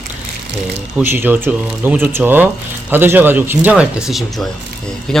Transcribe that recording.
예, 보시죠. 너무 좋죠. 받으셔가지고 김장할 때 쓰시면 좋아요. 예, 그냥.